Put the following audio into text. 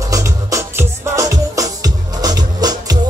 Kiss my lips.